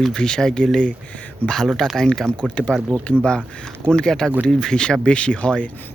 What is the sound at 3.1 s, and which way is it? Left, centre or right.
Speech, left.